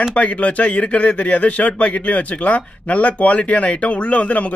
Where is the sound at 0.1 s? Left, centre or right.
Left.